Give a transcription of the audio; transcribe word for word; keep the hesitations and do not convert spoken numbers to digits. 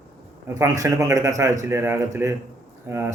ഫംഗ്ഷന് പങ്കെടുക്കാൻ സാധിച്ചില്ല. രാഗത്തിൽ.